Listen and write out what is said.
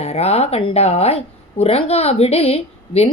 அரா கண்டாய் உறங்காவிடில்.